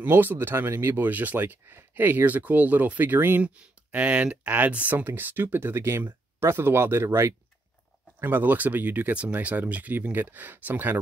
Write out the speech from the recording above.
Most of the time, an amiibo is just like, hey, here's a cool little figurine and adds something stupid to the game. Breath of the Wild did it right. And by the looks of it, you do get some nice items. You could even get some kind of